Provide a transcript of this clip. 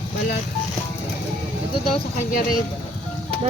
Balat. Ito daw sa kanya rin.